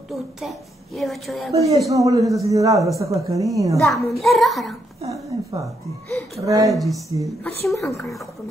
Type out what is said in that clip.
Tutte. Io le faccio vedere così. Quelle sono quelle che si rara, questa qua è carina. Diamond, è rara. Infatti. Registeel. Ma ci mancano alcune.